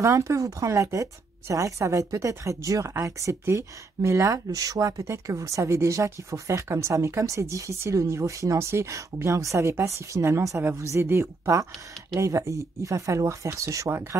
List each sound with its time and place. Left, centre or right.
0.0 s speech: right